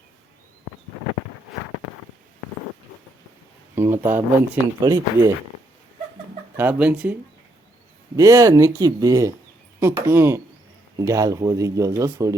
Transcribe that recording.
તો આ બંસીને પડી બે. હા, બંસી બે નિકી બે ગાલ હોધી ગયો છો છોડી.